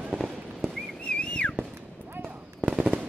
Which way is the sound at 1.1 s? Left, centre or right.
Left.